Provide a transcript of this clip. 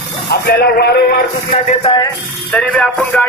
आपल्याला वारंवार सूचना देत आहे, तरी बी आपण गाडी.